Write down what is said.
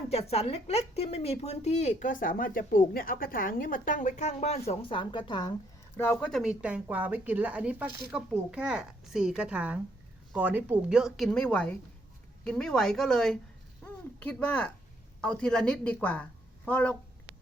จัดสรรเล็ก ๆ ที่ไม่มีพื้นที่ก็สามารถจะปลูกเนี่ยเอากระถางนี้มาตั้งไว้ข้างบ้านสองสามกระถาง เราก็จะมีแตงกวาไว้กินและอันนี้ป้ากิ๊กก็ปลูกแค่สี่กระถาง ก่อนนี้ปลูกเยอะกินไม่ไหว กินไม่ไหวก็เลย คิดว่าเอาทีละนิดดีกว่าเพราะเรา